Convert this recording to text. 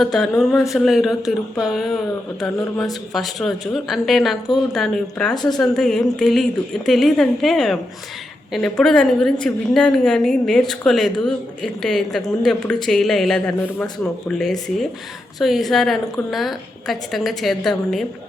ధనుర్మాసంలో ఈరోజు తిరుప్పావై ధనుర్మాసం ఫస్ట్ రోజు. అంటే నాకు దాని ప్రాసెస్ అంతా ఏం తెలియదంటే నేను ఎప్పుడూ దాని గురించి విన్నాను కానీ నేర్చుకోలేదు. అంటే ఇంతకుముందు ఎప్పుడు చేయలే ఇలా ధనుర్మాసం అప్పుడు లేసి. సో ఈసారి అనుకున్నా ఖచ్చితంగా చేద్దామని.